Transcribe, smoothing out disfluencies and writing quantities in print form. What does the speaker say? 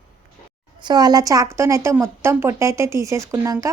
So అలా చాకుతోనైతే మొత్తం పొట్టు అయితే తీసేసుకున్నాక.